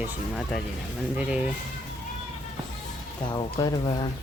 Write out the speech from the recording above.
માતાજીના મંદિરે ધાવ કરવા.